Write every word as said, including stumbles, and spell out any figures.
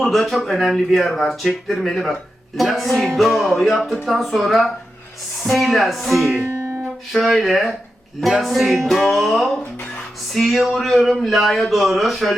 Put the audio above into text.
Burada çok önemli bir yer var. Çektirmeli bak. La si do yaptıktan sonra si la si. Şöyle la si do, si'ye vuruyorum la'ya doğru. Şöyle.